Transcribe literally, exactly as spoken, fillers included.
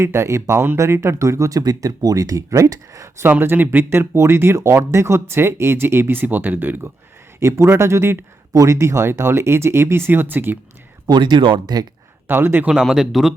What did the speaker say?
এই বাউন্ডারিটার দৈর্ঘ্য হচ্ছে বৃত্তের পরিধি, রাইট? সো আমরা জানি বৃত্তের পরিধির অর্ধেক হচ্ছে এই যে এবিসি পথের দৈর্ঘ্য। এই পুরোটা যদি পরিধি হয়, তাহলে এই যে এবিসি হচ্ছে কি পরিধির অর্ধেক। তাহলে দেখুন, আমাদের দূরত্ব।